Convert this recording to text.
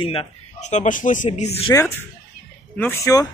Что обошлось без жертв. Но все.